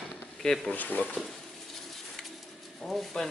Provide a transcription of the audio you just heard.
G plus luokka. Open.